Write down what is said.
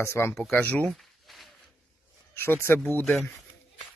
Зараз вам покажу, що це буде.